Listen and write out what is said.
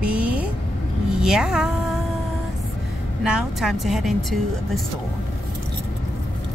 Yes. Now time to head into the store.